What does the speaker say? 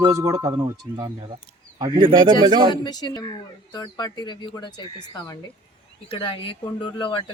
రోజు కూడా కథనం వచ్చింది దాని మీద. అవి దాదాపు జల్ జీవన్ మిషన్ మేము third party review కూడా చేపిస్తామండి. ఇక్కడ ఏ కొండూరులో వాటి.